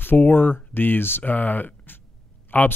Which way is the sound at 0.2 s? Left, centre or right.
Left.